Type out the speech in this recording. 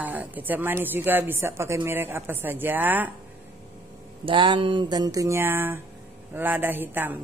Kecap manis juga bisa pakai merek apa saja. Dan tentunya lada hitam.